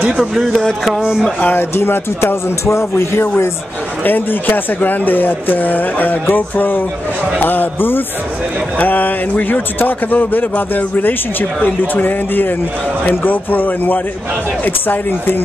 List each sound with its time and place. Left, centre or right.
1.4 s speech: left
2.6 s speech: left
4.0 s speech: left